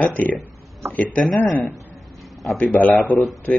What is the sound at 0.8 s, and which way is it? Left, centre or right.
Speech, right.